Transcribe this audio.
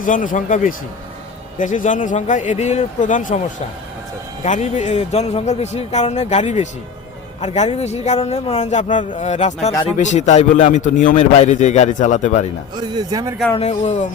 জনসংখ্যা বেশি, দেশের জনসংখ্যা এটি হলো প্রধান সমস্যা। গাড়ি জনসংখ্যা বেশির কারণে গাড়ি বেশি, আর গাড়ি বেশির কারণে মনে হয় যে আপনার রাস্তার গাড়ি বেশি তাই বলে আমি তো নিয়মের বাইরে যে গাড়ি চালাতে পারি না। ওই যে জ্যামের কারণে।